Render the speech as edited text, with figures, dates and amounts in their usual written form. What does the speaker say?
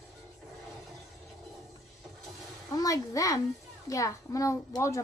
Unlike them, yeah, I'm gonna wall jump.